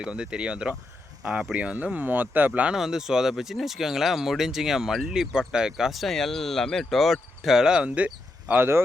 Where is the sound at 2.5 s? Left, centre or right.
Centre.